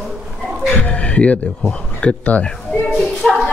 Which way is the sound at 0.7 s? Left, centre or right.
Left.